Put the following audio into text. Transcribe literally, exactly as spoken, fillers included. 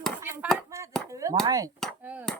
ไม่ เออ